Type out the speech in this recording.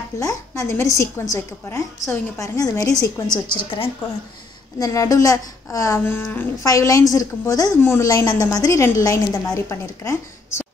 நான் இந்தமாரி சீக்வன்ஸ் வைக்க போகிறேன். ஸோ இங்கே பாருங்கள், அதுமாரி சீக்வன்ஸ் வச்சுருக்கிறேன். இந்த நடுவில் 5 லைன்ஸ் இருக்கும்போது 3 லைன் அந்த மாதிரி, 2 லைன் இந்த மாதிரி பண்ணியிருக்கிறேன்.